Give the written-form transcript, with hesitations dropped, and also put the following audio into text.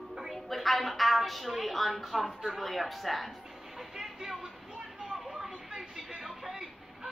Like, I'm actually uncomfortably upset. I can't deal with one more horrible thing she did, okay?